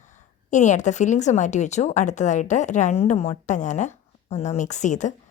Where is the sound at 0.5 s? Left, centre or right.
Left.